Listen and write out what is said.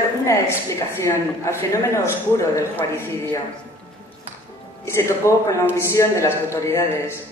Una explicación al fenómeno oscuro del juaricidio y se topó con la omisión de las autoridades.